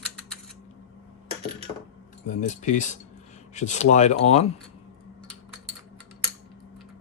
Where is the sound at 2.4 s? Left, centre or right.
Centre.